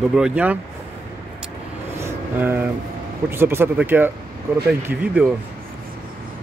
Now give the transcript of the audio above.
Доброго дня. Хочу записати таке коротеньке відео.